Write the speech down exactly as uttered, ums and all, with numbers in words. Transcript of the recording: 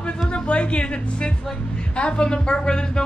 It's on the blanket and it sits like half on the part where there's no.